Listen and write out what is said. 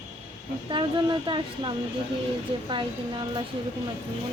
তার জন্য তো আসলাম, দেখি যে পাই কিনা, আল্লাহ সেরকম একজন মন।